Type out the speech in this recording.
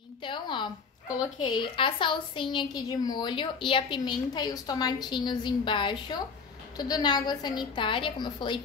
Então, ó, coloquei a salsinha aqui de molho e a pimenta e os tomatinhos embaixo. Tudo na água sanitária, como eu falei.